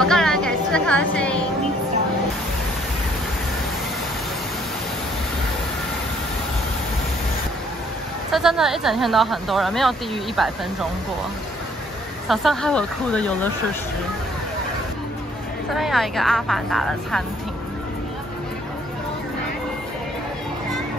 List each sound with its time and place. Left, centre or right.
0.0 s a sound: centre
8.3 s speech: centre
12.3 s speech: centre
15.7 s speech: centre